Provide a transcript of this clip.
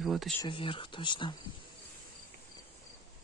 Вот еще вверх точно.